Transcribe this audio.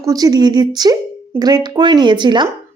কুচি দিয়ে দিচ্ছি, গ্রেট করে নিয়েছিলাম।